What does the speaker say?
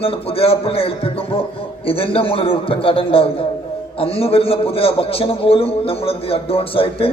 പുതിയാപ്പിളിനെ ഏൽപ്പിക്കുമ്പോൾ ഇതിന്റെ മുകളിൽ ഒരു ഉറുപ്പ്യ കട ഉണ്ടാവില്ല. അന്ന് വരുന്ന പുതിയ ഭക്ഷണം പോലും നമ്മൾ എന്ത് അഡ്വാൻസ് ആയിട്ട്.